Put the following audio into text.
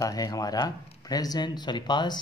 है हमारा present, sorry, past.